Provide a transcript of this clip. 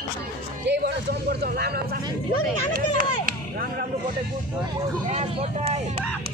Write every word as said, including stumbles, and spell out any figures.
केही भएन, जम्प गर्छ, लामो लामो सास। राम्रो राम्रो बटाइ, good good good, बटाइ।